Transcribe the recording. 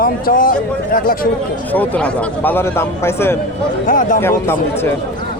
দাম চাওয়া 1,70,000। 70,000। বাজারে দাম পাইছেন? হ্যাঁ, দাম কেমন দাম দিচ্ছে?